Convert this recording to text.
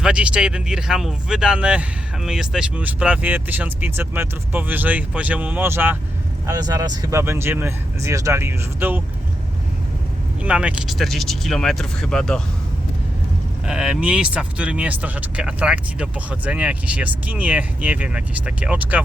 21 dirhamów wydane. My jesteśmy już prawie 1500 metrów powyżej poziomu morza, ale zaraz chyba będziemy zjeżdżali już w dół. I mam jakieś 40 km chyba do miejsca, w którym jest troszeczkę atrakcji do pochodzenia, jakieś jaskinie, nie wiem, jakieś takie oczka.